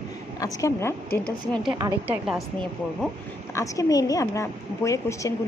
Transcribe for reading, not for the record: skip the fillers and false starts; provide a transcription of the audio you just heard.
আজকে আমরা ডেন্টাল সিমেন্টের আরেকটা ক্লাস নিয়ে পড়ব। আজকে মেইনলি আমরা বইয়ের কোশ্চেনগুলো।